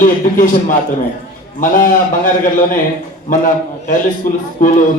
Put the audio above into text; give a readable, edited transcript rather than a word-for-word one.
Education మాత్రమే. మన బంగారుగడ్డలోనే మన కైరళి స్కూల్.